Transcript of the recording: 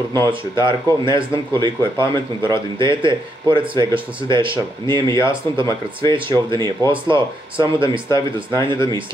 Trudnoću. Darko, ne znam koliko je pametno da rodim dete, pored svega što se dešava. Nije mi jasno da makar cveće ovde nije poslao, samo da mi stavi do znanja da misli.